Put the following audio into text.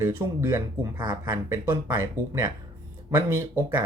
รือช่วงเดือนกุมภาพันธ์เป็นต้นไปปุ๊บเนี่ย มันมีโอกาส